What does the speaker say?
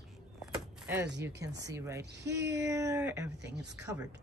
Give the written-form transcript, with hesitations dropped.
As you can see right here, everything is covered.